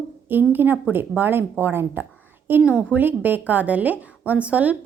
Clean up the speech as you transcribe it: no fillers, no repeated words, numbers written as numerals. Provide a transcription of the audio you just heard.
ಇಂಗಿನ ಪುಡಿ ಭಾಳ ಇಂಪಾರ್ಟೆಂಟ್. ಇನ್ನು ಹುಳಿಗೆ ಬೇಕಾದಲ್ಲಿ ಒಂದು ಸ್ವಲ್ಪ.